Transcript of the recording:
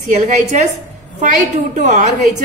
LHS, 522 RHS.